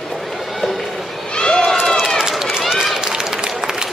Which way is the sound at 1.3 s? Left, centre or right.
Left.